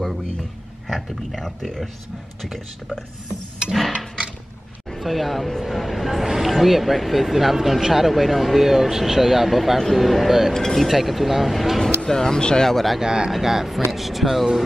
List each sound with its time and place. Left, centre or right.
0.0 s speech: centre
4.9 s speech: centre
10.5 s speech: centre
10.9 s speech: centre
12.0 s speech: centre
12.4 s speech: left
12.6 s speech: centre
13.0 s speech: right
13.3 s speech: centre